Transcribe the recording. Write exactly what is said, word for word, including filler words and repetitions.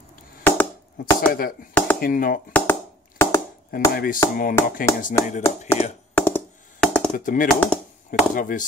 Let's say that pin knot and maybe some more nocking is needed up here. But the middle, which is obviously